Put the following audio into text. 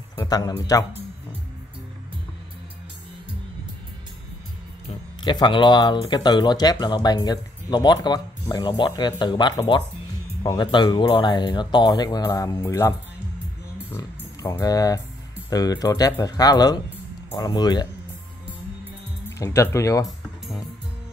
Phân tầng nằm bên trong. Cái phần loa, cái từ loa chép là nó bằng cái loa bot các bác, bằng loa bot, cái từ bass loa bot. Còn cái từ của loa này thì nó to chắc là 15. Còn cái từ loa chép là khá lớn, khoảng là 10 đấy. Thằng trịch luôn nha các bác.